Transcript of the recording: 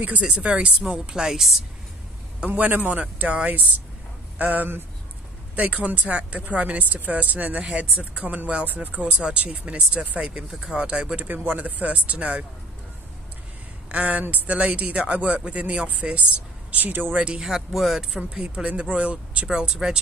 Because it's a very small place, and when a monarch dies, they contact the Prime Minister first and then the heads of the Commonwealth, and of course our Chief Minister, Fabian Picardo, would have been one of the first to know. And the lady that I work with in the office, she'd already had word from people in the Royal Gibraltar Regiment.